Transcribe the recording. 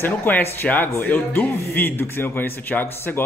Você não conhece o Thiago? Eu duvido que você não conheça o Thiago se você gosta.